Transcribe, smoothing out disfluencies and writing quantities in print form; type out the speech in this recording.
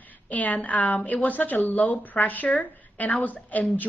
And it was such a low pressure, and I was enjoying.